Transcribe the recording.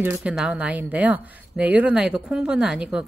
이렇게 나온 아이인데요. 네, 이런 아이도 콩분은 아니고.